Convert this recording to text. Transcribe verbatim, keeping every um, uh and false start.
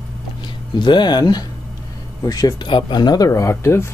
Then we shift up another octave.